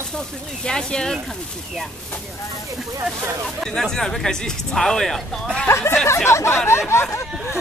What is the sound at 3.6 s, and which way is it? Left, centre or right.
Speech, centre.